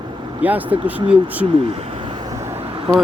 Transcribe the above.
Ja z tego się nie utrzymuję.